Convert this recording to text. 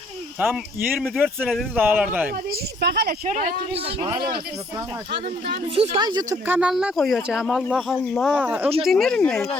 Tam 24 senedir dağlardayım. Bak hele şöyle oturayım da. Sus lan, YouTube kanalına koyacağım. Allah Allah. Onu denir mi?